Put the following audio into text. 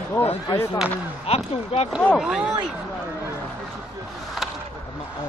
Achtung, Achtung!